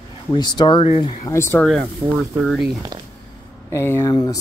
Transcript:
I started at 4:30 a.m. this